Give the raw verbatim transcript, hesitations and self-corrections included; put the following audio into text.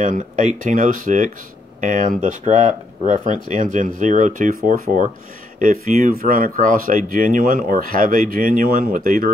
In eighteen oh six, and the strap reference ends in zero two four four. If you've run across a genuine or have a genuine with either